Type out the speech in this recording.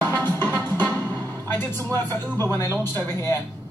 I did some work for Uber when they launched over here.